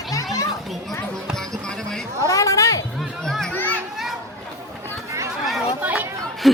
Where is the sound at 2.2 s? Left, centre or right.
Left.